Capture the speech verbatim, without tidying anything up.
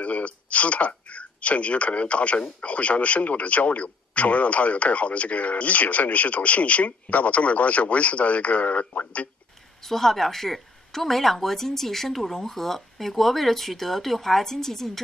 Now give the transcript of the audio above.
姿态，甚至有可能达成互相的深度的交流，从而让他有更好的这个理解，甚至是一种信心，来把中美关系维持在一个稳定。苏浩表示，中美两国经济深度融合，美国为了取得对华经济竞争。